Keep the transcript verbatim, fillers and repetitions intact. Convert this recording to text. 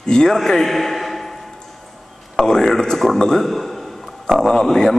இயற்கை அவரை எடுத்துக்கொண்டது. ஆனால் என்